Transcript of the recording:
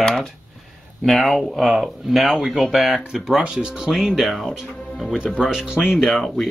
That. Now we go back, the brush is cleaned out, and with the brush cleaned out, we